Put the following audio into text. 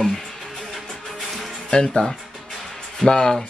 Enter. Now.